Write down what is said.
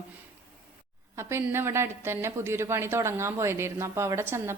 അപ്പോൾ ഇന്ന് ഇവിടെ അടുത്ത് തന്നെ പുതിയൊരു പണി തുടങ്ങാൻ പോയതായിരുന്നു. അപ്പോൾ അവിടെ ചെന്നപ്പോൾ